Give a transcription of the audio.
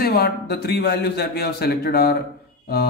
What the three values that we have selected are